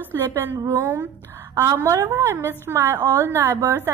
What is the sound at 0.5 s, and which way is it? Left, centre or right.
Speech, right.